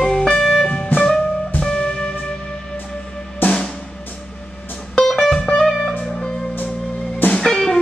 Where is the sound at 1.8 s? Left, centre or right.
Left.